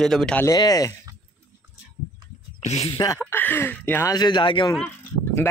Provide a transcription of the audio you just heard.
तो बिठा ले। यहाँ से जाके।